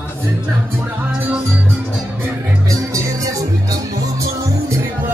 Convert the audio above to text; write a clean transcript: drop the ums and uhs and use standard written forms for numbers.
Enamorados, de repente resultamos con un rival.